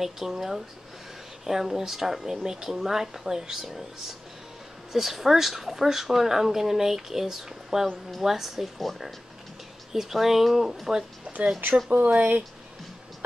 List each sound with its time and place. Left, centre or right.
0.0 s speech: centre
11.9 s speech: right